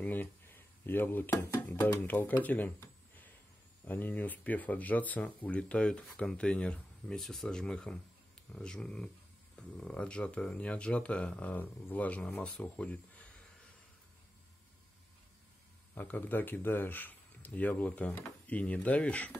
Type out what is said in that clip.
Мы яблоки давим толкателем, они, не успев отжаться, улетают в контейнер вместе со жмыхом. Отжатая, не отжатая, а влажная масса уходит. А когда кидаешь яблоко и не давишь,